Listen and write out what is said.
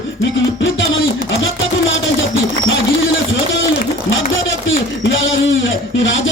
మీకు ఇప్పిద్దామని అబద్ధపు మాటలు చెప్పి మా గిరిజన సోదరులను మభ్యపెట్టి ఇవాళ ఈ రాజ్య.